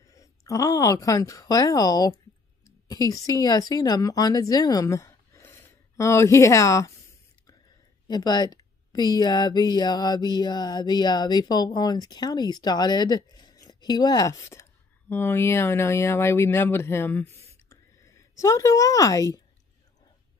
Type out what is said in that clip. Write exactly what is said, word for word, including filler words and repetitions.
Oh, Contrell. He see, uh, seen him on the Zoom. Oh, yeah. But the, uh, the, uh, the, uh, the, uh, before Orange County started, he left. Oh, yeah, no, yeah, I remembered him. So do I.